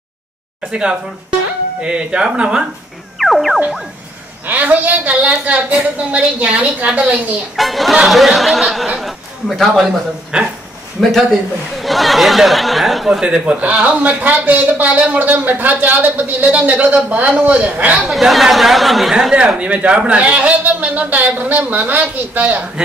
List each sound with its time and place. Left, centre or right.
0.7 s speech: centre
3.2 s music: centre
4.5 s speech: right
7.5 s a man's voice: centre
10.3 s speech: centre
11.0 s speech: centre
13.2 s speech: centre
17.9 s speech: centre
19.3 s speech: centre